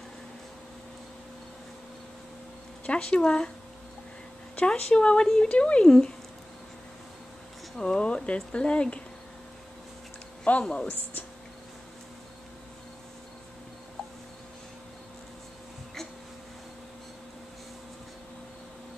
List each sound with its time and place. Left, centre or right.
2.9 s speech: left
4.6 s speech: left
7.7 s speech: centre
10.6 s speech: centre